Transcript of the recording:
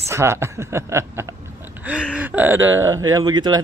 Ada ya begitulah.